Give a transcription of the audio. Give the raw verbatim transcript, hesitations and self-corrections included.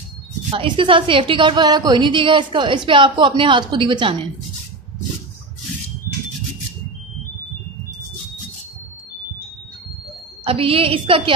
इसके साथ safety guard वगैरह कोई नहीं दिएगा, इसका इस पर आपको अपने हाथ खुद ही बचाने हैं। अब ये इसका क्या।